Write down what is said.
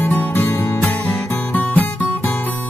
(no speech)